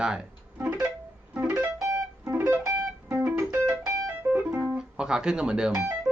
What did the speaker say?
ได้ พอขาขึ้นก็เหมือนเดิม